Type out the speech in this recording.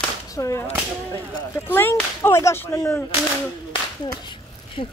So yeah. We're playing. Oh my gosh, no, no, no, no, no.